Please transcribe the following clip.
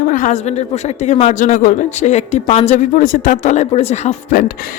আমার হাজব্যান্ডের পোশাকটিকে মার্জনা করবেন, সে একটি পাঞ্জাবি পরেছে, তার তলায় পড়েছে হাফ প্যান্ট।